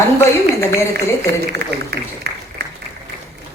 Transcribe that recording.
அன்பையும் இந்த நேரத்திலே தெரிவித்துக் கொள்கின்றேன்.